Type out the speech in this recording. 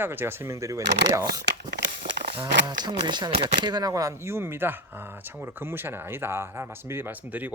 제가 설명드리고 있는데요. 참고로 이 시간은 제가 퇴근하고 난 이후입니다. 참고로 근무 시간은 아니다 라는 말씀 미리 말씀드리고.